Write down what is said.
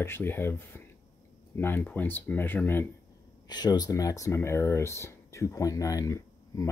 Actually have 9 points of measurement. It shows the maximum error is 2.9.